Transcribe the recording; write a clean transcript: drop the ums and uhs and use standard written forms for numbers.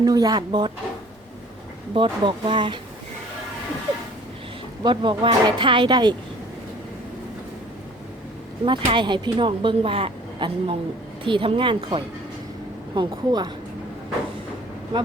นุญาตบอส บอสบอกว่าให้ถ่ายได้ มาถ่ายให้พี่น้องเบิ่งว่า อันหม่องที่ทำงานข่อย ห้องครัว มา